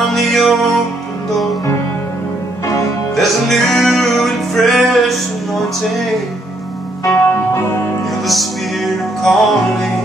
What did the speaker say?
The open door. There's a new and fresh anointing. Feel the Spirit calling.